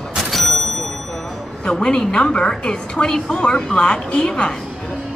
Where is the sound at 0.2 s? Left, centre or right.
Centre.